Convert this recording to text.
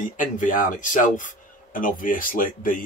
The NVR itself, and obviously the